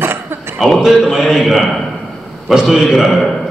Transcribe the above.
А вот это моя игра. Во что я играю?